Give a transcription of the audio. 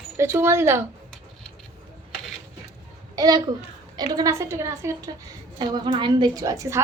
চুমা দিয়ে দাও। এ দেখো, একটুখানি আসে, একটুখানি আসে, একটু দেখো। এখন আয়না দেখছি আজকে।